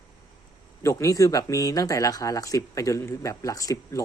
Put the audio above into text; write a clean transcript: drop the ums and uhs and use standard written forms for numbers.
หยกนี้คือแบบมีตั้งแต่ราคาหลักสิบไปจนแบบหลักสิบ